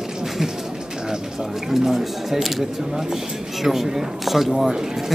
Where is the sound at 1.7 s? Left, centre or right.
Centre.